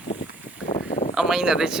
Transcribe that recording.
Ama yine de hiç.